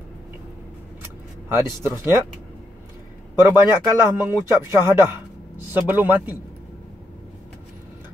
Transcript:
Hadis seterusnya, perbanyakkanlah mengucap syahadah sebelum mati.